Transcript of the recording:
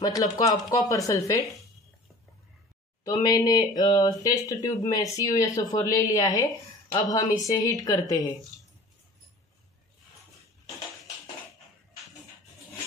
मतलब copper sulphate. तो मैंने टेस्ट ट्यूब में CuSO4 ले लिया है। अब हम इसे हीट करते हैं।